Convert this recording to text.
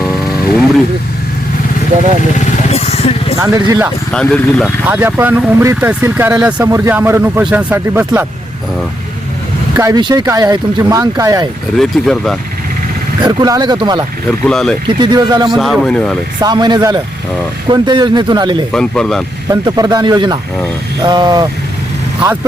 उमरी. नांदेड जिल्हा. नांदेड जिल्हा. आज आपण उमरी तहसील कार्यालयासमोर जे आमरण उपोषणासाठी बसलात, काय विषय काय आहे, तुमची मांग काय आहे? रेती करता. घरकुल आलं का तुम्हाला? घरकुल आलंय. किती दिवस झाला? 6 महिने झाले. 6 महिने झालं. हा. कोणत्या योजनेतून आलेले? पंतप्रधान. पंतप्रधान योजना. हा. आज.